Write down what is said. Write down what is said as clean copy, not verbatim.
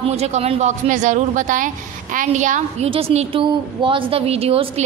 मुझे comment box में ज़रूर बताएं। And yeah, you just need to watch the videos.